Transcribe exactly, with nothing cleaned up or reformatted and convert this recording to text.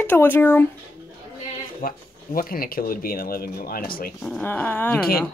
The living room. What what kind of kill would be in the living room, honestly? Uh, I don't You can't. know.